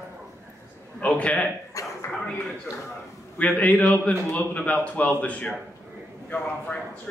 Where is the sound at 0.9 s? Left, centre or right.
Centre.